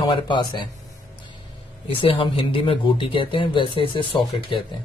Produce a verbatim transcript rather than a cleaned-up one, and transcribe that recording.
हमारे पास है, इसे हम हिंदी में गोटी कहते हैं, वैसे इसे सॉकेट कहते हैं।